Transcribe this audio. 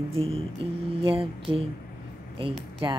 D, E, F, G, H, I.